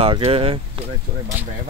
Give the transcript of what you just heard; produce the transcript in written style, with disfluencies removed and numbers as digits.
Là cái Chỗ này bán vé.